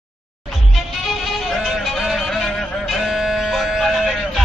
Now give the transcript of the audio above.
(no speech)